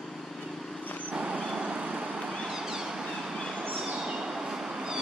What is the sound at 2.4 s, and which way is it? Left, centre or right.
Vehicle, centre.